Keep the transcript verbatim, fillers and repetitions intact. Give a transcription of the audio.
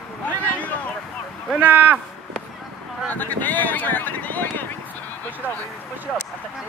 Buena. Hasta que te llegue, güey, hasta que te llegue. Push it up, baby, push it up. Hasta que